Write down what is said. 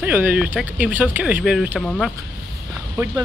Nagyon örültek, én viszont kevésbé örültem annak, hogy.